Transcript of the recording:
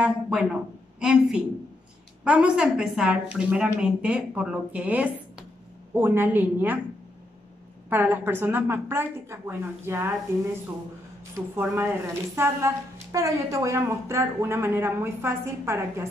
Bueno, en fin. Vamos a empezar primeramente por lo que es una línea. Para las personas más prácticas, bueno, ya tiene su forma de realizarla, pero yo te voy a mostrar una manera muy fácil para que